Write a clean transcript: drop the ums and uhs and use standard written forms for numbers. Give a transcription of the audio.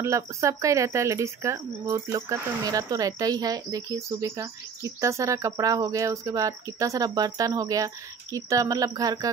मतलब सबका ही रहता है, लेडीज़ का, बहुत लोग का, तो मेरा तो रहता ही है। देखिए सुबह का कितना सारा कपड़ा हो गया, उसके बाद कितना सारा बर्तन हो गया, कितना मतलब घर का।